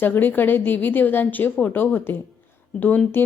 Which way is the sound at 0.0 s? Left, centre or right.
Left.